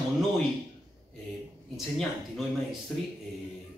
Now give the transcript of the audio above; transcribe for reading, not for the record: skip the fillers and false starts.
Noi insegnanti, noi maestri,